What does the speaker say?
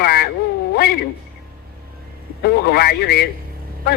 ว่าโอ้ย ปู่ก็ว่าอยู่เด้